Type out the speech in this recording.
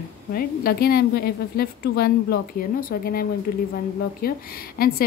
right? Again I've left to one block here, no? So again I'm going to leave one block here and